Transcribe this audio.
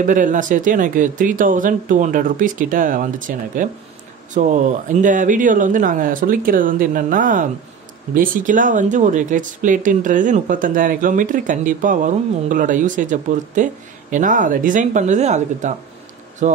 Labour எல்லாம் சேர்த்து எனக்கு 3200 ருபீஸ் கிட்ட வந்துச்சு எனக்கு. ஸோ இந்த வீடியோவில் வந்து நாங்கள் சொல்லிக்கிறது வந்து என்னென்னா, பேசிக்கலாக வந்து ஒரு கிளச் பிளேட்டுன்றது 35,000 கிலோமீட்டர் கண்டிப்பாக வரும் உங்களோட யூசேஜை பொறுத்து. ஏன்னா அதை டிசைன் பண்ணுறது அதுக்கு தான். ஸோ.